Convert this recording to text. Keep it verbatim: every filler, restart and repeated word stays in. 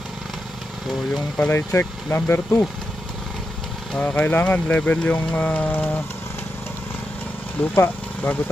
So yung palay check number two. Uh, kailangan level yung uh, lupa bago.